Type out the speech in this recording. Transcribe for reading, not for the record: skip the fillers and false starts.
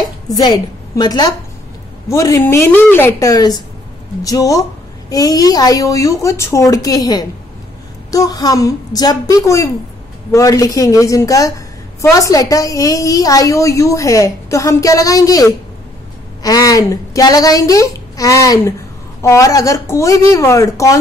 Z, मतलब वो remaining letters जो A E I O U को छोड़ के हैं। तो हम जब भी कोई वर्ड लिखेंगे जिनका first letter A E I O U है तो हम क्या लगाएंगे? एन। क्या लगाएंगे? एन। और अगर कोई भी वर्ड